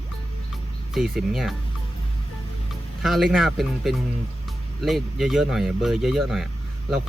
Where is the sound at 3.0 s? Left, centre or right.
Centre.